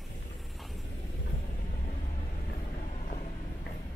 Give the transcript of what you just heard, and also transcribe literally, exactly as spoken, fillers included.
(no speech)